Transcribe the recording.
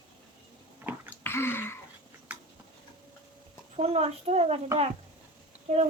Phone নষ্ট হয়ে গেছে দেখ। কিরকম।